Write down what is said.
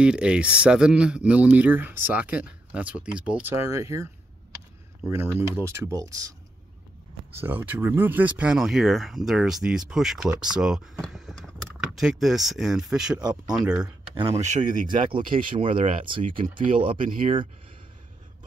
Need a 7 millimeter socket. That's what these bolts are right here. We're going to remove those two bolts. So to remove this panel here, there's these push clips. So take this and fish it up under, and I'm going to show you the exact location where they're at. So you can feel up in here.